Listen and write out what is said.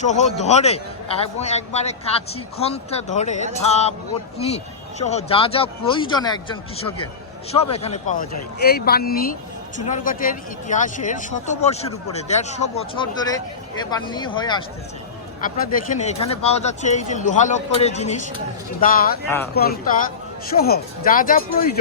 সহ ধরে এবং একবারে কাঁচি খন্তা ধরে ধা বটনি সহ যা যা প্রয়োজন একজন কৃষকের সব এখানে পাওয়া যায়। এই বান্নি চুনারুঘাটের ইতিহাসের শতবর্ষের উপরে, 150 বছর ধরে এ বান্নি হয়ে আসতেছে। আপনারা দেখেন এখানে পাওয়া যাচ্ছে এই যে লোহা লক্করের জিনিস, দা খন্তা সহ যা যা প্রয়োজন।